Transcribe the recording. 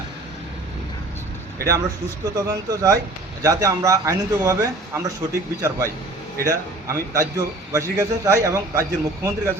এটা আমরা সুস্থ তদন্ত চাই, যাতে আমরা আইনগতভাবে আমরা সঠিক বিচার পাই। এটা আমি রাজ্যবাসীর কাছে চাই এবং রাজ্যের মুখ্যমন্ত্রীর কাছে।